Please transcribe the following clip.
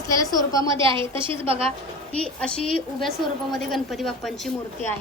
असलेल्या स्वरूपामध्ये आहे. तशीच बघा ही अशी उभ्या स्वरूपामध्ये गणपती बाप्पांची मूर्ती आहे.